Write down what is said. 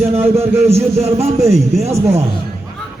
Ayber Garajı Derman Bey, Beyaz Boğa.